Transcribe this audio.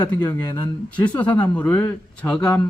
같은 경우에는 질소산화물을 저감